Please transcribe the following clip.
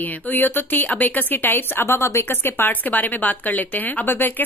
हैं। तो ये तो थी अबेकस की टाइप्स। अब हम अबेकस के पार्ट्स के बारे में बात कर लेते हैं। अब अबेकस